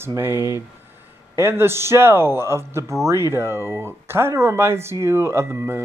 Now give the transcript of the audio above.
Made. And the shell of the burrito kind of reminds you of the moon.